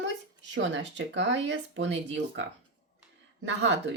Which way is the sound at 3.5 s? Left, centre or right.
Right.